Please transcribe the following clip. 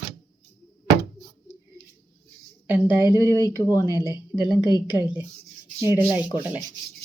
എന്തായാലും ഒരു വഴിക്ക് പോകുന്നതല്ലേ, ഇതെല്ലാം കഴിക്കായില്ലേ, നീടെല്ലാം ആയിക്കോട്ടല്ലേ.